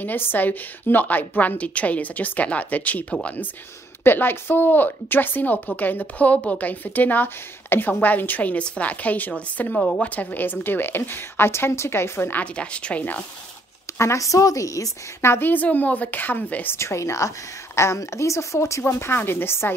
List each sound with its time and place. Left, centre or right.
0.0 s a woman's voice: left
4.0 s a woman's voice: left
12.5 s speech: left
13.9 s a woman's voice: left
15.4 s a woman's voice: left
16.7 s a woman's voice: left